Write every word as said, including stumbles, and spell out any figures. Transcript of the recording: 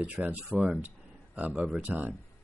Transformed um, over time.